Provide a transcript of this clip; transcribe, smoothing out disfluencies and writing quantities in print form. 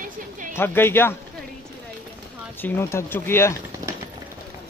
थक गई क्या चीनू? थक चुकी है।